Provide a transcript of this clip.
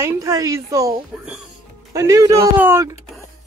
Hazel. A new dog.